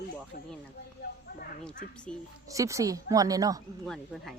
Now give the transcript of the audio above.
บอกให้นี่นั่นบอกให้นี่14 14งวดนี้เนาะ งวดนี้เพิ่นให้